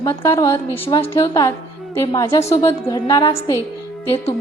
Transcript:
चमत्कारावर विश्वास ठेवतात ते माझ्यासोबत घडणार असते ते.